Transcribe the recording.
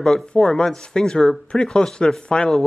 About 4 months, things were pretty close to their final.